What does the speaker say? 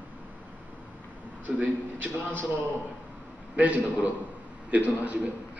それで一番その明治の頃、江戸の初め。